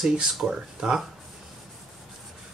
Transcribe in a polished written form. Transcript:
Score, tá?